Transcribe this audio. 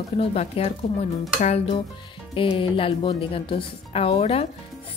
Que nos va a quedar como en un caldo la albóndiga. Entonces ahora